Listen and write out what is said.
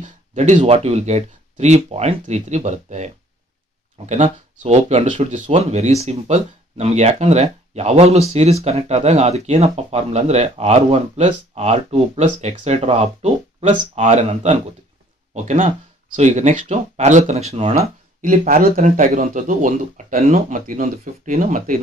That is what you will get, 3.33 ಬರುತ್ತೆ, ಓಕೆನಾ? So hope you understood this one. Very simple ನಮಗೆ. ಯಾಕಂದರೆ ಯಾವಾಗಲೂ ಸೀರೀಸ್ ಕನೆಕ್ಟ್ ಆದಾಗ ಅದಕ್ಕೆ ಏನಪ್ಪ ಫಾರ್ಮುಲಾ ಅಂದರೆ R1 plus R2 plus etcetera up to plus Rn ಅಂತ ಅನ್ಕೋತೀವಿ, ಓಕೆನಾ? ಸೊ ಈಗ next parallel connection ನೋಡೋಣ. ಇಲ್ಲಿ ಪ್ಯಾರಲಲ್ ಕನೆಕ್ಟ್ ಆಗಿರುವಂಥದ್ದು ಒಂದು 10 ಮತ್ತು ಇನ್ನೊಂದು 15 ಮತ್ತು.